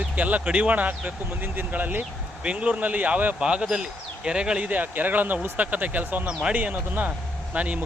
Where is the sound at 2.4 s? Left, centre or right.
Right.